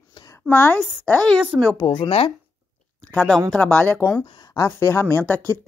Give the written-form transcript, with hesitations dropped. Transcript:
Mas é isso, meu povo, né? Cada um trabalha com a ferramenta que